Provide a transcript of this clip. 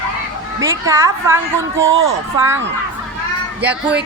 บิ๊กครับฟังคุณครูฟัง อย่าคุย